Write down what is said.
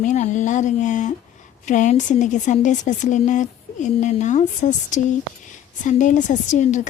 நல்லா இருங்க. ஃப்ரெண்ட்ஸ், இன்றைக்கி சண்டே ஸ்பெஷல் என்னென்னா சஷ்டி. சண்டேயில் சஷ்டின்றது.